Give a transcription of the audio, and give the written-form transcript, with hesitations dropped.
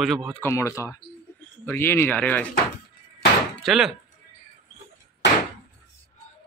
जो बहुत कम उड़ता है और ये नहीं जा रहे गाइस। चलो।